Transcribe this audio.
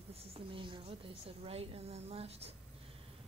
This is the main road. They said right and then left.